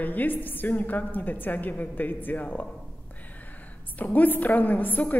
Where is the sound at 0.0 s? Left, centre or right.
Left.